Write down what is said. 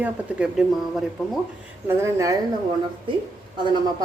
இடியாப்பத்துக்கு எப்படி மாவு அரைப்போமோ நல்லா நிழலில் உணர்த்தி அதை நம்ம.